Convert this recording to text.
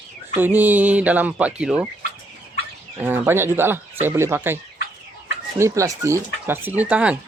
So ini dalam 4 kilo. Banyak jugalah saya boleh pakai. Ni plastik. Plastik ni tahan.